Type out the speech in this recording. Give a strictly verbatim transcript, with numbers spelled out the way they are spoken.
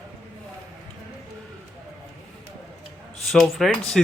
So friends.